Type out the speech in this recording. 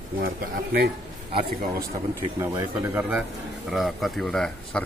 उहाँहरूको आफ्नै आर्थिक अवस्था पनि ठिक नभएकोले गर्दा र कतिवटा।